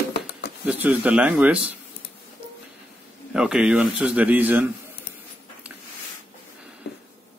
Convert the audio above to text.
Just choose the language. Okay, you want to choose the region.